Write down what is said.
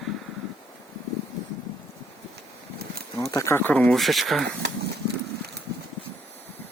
Ну, така кормушечка.